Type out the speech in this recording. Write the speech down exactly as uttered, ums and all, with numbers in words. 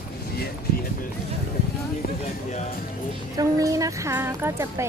Sie, sie hätte mir gesagt, ja, ตรงนี้นะคะก็จะเป็